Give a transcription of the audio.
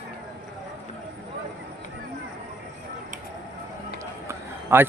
আজ।